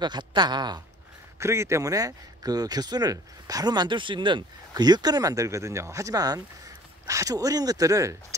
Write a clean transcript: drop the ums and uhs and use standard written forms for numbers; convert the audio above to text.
것 같다. 그렇기 때문에 그 겨순을 바로 만들 수 있는 그 여건을 만들거든요. 하지만 아주 어린 것들을